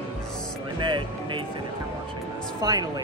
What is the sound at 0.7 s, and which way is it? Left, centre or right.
Speech, centre.